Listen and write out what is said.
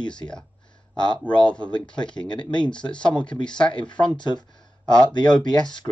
Easier rather than clicking, and it means that someone can be sat in front of the OBS screen.